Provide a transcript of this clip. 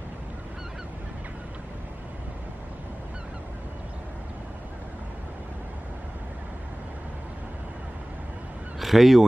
Geo.